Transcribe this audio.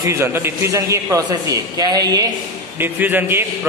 Diffusion. तो diffusion की एक प्रोसेस ये क्या है, ये डिफ्यूजन की एक।